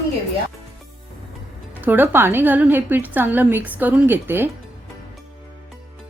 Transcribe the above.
घेऊया. थोडं पाणी घालून हे पीठ चांगलं मिक्स करून घेते.